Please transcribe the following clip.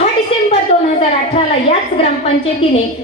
10 December 2018ला याच ग्रामपंचायतीने.